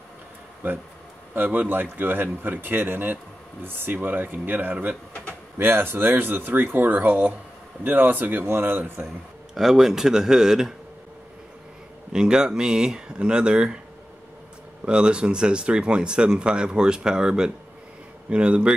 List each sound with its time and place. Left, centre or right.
0.6 s speech: right
5.6 s speech: right
9.6 s speech: centre
12.1 s speech: centre
14.9 s speech: centre